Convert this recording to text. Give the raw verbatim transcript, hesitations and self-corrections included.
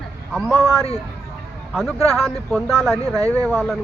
అమ్మవారి అనుగ్రహాన్ని పొందాలని రైల్వే వాళ్ళను.